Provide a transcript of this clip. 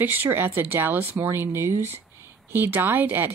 Fixture at the Dallas Morning News, he died at